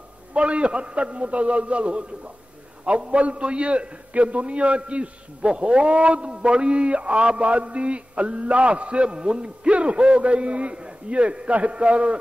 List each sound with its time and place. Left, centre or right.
0.3 s a man's voice: right